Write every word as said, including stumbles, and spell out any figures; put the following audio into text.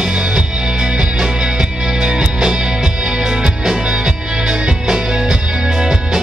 (no speech)